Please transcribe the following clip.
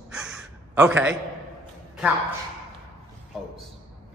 Okay. Couch. Hose.